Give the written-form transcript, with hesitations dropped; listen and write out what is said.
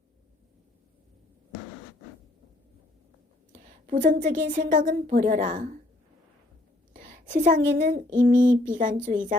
부정적인 생각은 버려라. 세상에는 이미 비관주의자.